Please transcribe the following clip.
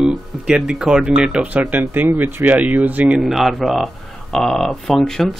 Get the coordinate of certain thing which we are using in our function.